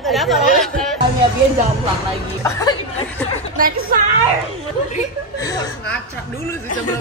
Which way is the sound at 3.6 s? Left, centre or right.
Right.